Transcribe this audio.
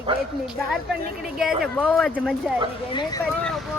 ગેટની બહાર પણ નીકળી ગયા છે. બહુ જ મજા આવી ગઈ, નહીં પરી?